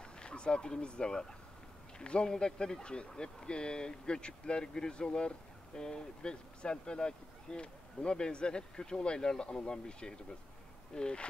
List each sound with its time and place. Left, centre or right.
0.2 s speech: left